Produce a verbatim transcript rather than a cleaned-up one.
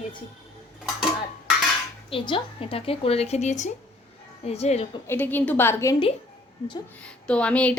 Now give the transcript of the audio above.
দিয়েছি। আর এই যে এটাকে করে রেখে দিয়েছি, এই যে এরকম, এটা কিন্তু বার্গেন্ডি, তো আমি এটা।